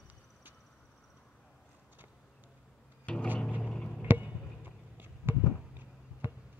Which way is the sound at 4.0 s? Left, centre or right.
Right.